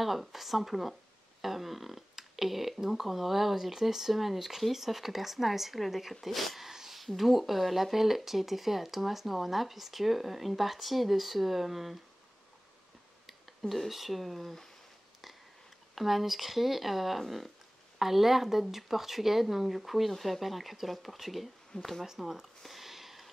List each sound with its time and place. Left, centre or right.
0.0 s speech: centre
6.6 s a sound: centre
7.0 s speech: centre
13.3 s speech: centre
15.9 s speech: centre
22.0 s speech: centre
22.6 s a sound: centre